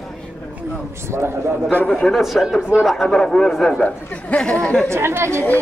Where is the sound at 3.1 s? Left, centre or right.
Centre.